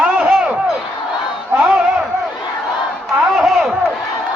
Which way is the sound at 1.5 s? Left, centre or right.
Centre.